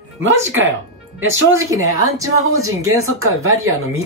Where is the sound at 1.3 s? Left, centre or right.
Right.